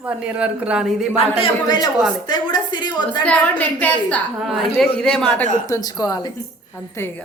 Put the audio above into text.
1 year వరకు రాను. ఇది మాట అంటే ఒకవేళ గుర్తుంచుకోవాలి. వస్తే కూడా సిరి వస్తే వాడు నెట్టేస్తా. ఇదే మాట గుర్తుంచుకోవాలి అంతే ఇక.